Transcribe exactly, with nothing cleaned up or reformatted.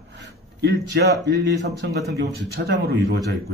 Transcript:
일, 지하 일, 이, 삼 층 같은 경우 주차장으로 이루어져 있고요.